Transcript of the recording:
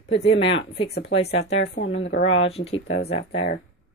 Put them out and fix a place out there for them in the garage and keep those out there.